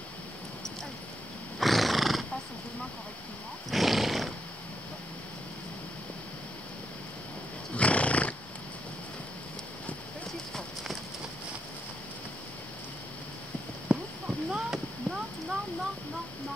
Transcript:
Allez, je passe aux deux mains correctement. Petit trot. Petit trot. Doucement. Non, non, non, non, non, non.